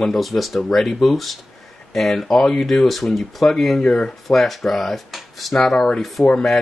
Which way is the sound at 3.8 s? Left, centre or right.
Left.